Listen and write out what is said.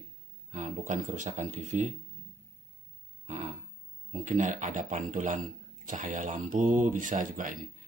Nah, bukan kerusakan TV. Nah, mungkin ada pantulan cahaya lampu bisa juga ini.